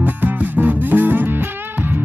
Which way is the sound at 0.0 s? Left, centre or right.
Right.